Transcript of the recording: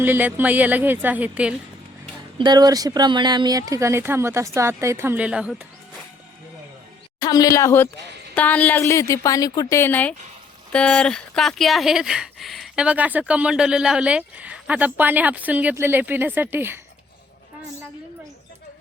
थांबलेले आहेत. मैयाला घ्यायचं आहे तेल. दरवर्षीप्रमाणे आम्ही या ठिकाणी थांबत असतो. आताही थांबलेलो आहोत. ताण लागली होती, पाणी कुठे नाही. तर काकी आहेत. हे बघा, असं कमंडलू लावले. आता पाणी हापसून घेतलेले आहे पिण्यासाठी.